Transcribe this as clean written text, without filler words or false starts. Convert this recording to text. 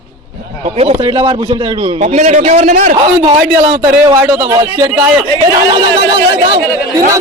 साईडला मार, भूषण साईडून. पपण्याच्या डोक्यावर ना मार. वाईट गेला होता रे, वाईट होता बॉल. शेट काय? ए, धाव, धाव, धाव, धाव, धाव, धाव. तीन धाव.